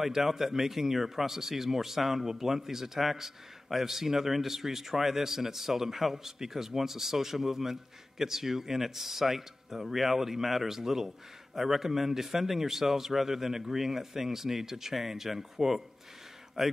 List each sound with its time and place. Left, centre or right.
0.0 s a man's voice: centre